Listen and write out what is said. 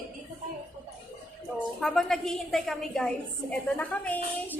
So, habang naghihintay kami guys, eto na kami.